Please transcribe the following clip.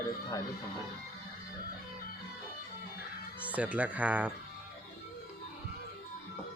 ถ่ายรูปของ เสร็จแล้วครับ